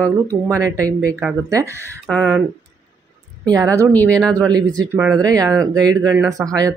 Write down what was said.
ತುಂಬಾ ಟೈಮ್ ಬೇಕಾಗುತ್ತೆ. ಯಾರಾದರೂ ನೀವೇನಾದರೂ ಅಲ್ಲಿ ವಿಸಿಟ್ ಮಾಡಿದ್ರೆ ಗೈಡ್ಗಳನ್ನ ಸಹಾಯ.